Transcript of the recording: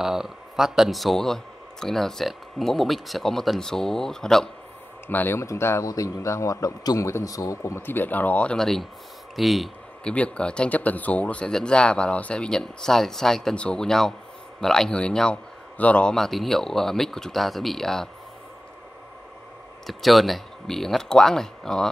phát tần số thôi. Nghĩa là sẽ mỗi bộ mic sẽ có một tần số hoạt động, mà nếu mà chúng ta vô tình chúng ta hoạt động trùng với tần số của một thiết bị nào đó trong gia đình thì cái việc tranh chấp tần số nó sẽ diễn ra và nó sẽ bị nhận sai sai tần số của nhau và nó ảnh hưởng đến nhau. Do đó mà tín hiệu mic của chúng ta sẽ bị chập chờn này, bị ngắt quãng này. Đó.